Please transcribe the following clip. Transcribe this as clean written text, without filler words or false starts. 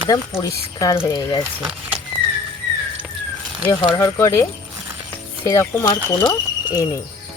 একদম পরিষ্কার হয়ে গেছে, যে হরহর করে সেরকম আর কোনো এ নেই।